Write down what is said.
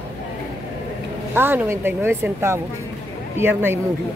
Ah, 99 centavos. Pierna y muslo.